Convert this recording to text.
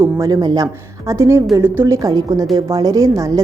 തുമ്മലുമെല്ലാം. അതിന് വെളുത്തുള്ളി കഴിക്കുന്നത് വളരെ നല്ലതാണ്.